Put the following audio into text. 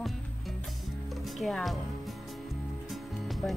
¿Qué hago? Bueno.